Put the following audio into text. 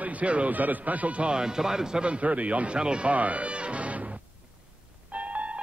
Heroes at a special time tonight at 7:30 on Channel 5.